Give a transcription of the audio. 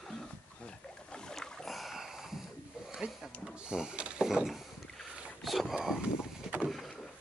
サバ。